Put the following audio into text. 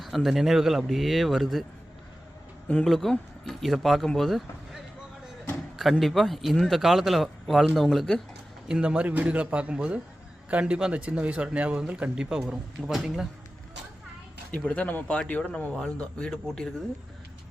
அந்த நினைவுகள் அப்படியே வருது. உங்களுக்கும் இதை பார்க்கும்போது கண்டிப்பாக இந்த காலத்தில் வாழ்ந்தவங்களுக்கு இந்த மாதிரி வீடுகளை பார்க்கும்போது கண்டிப்பாக அந்த சின்ன வயசோட ஞாபகங்கள் கண்டிப்பாக வரும். இங்கே பார்த்தீங்களா, இப்படி தான் நம்ம பாட்டியோடு நம்ம வாழ்ந்தோம். வீடு பூட்டி இருக்குது.